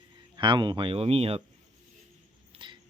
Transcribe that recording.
หาหม่องห้อยบ่มีครับ